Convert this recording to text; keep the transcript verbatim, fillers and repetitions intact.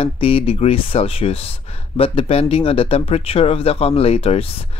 Degrees Celsius. But depending on the temperature of the accumulators,